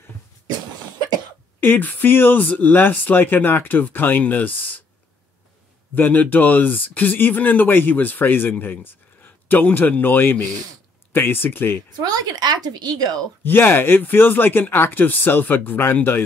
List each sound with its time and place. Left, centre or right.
1.6 s speech: left
5.9 s a man's voice: left
12.0 s speech: right
13.4 s speech: left